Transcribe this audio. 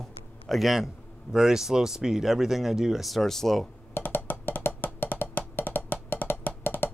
Again, very slow speed. Everything I do, I start slow.